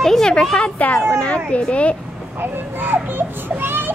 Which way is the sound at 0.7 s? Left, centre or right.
Left.